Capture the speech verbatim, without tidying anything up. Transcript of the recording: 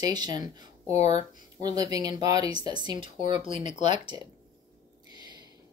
Or were living in bodies that seemed horribly neglected.